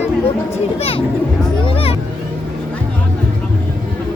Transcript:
ছিড়বে ছিড়বে।